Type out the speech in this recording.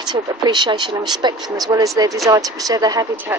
Of appreciation and respect for them, as well as their desire to preserve their habitat.